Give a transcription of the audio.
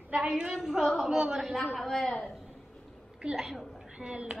راح يشوف بابا. بابا راح يشوف. الأحوال. كل الأحوال.